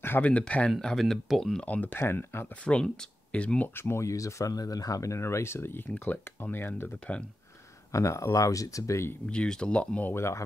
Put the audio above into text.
Having the button on the pen at the front is much more user-friendly than having an eraser that you can click on the end of the pen. And that allows it to be used a lot more without having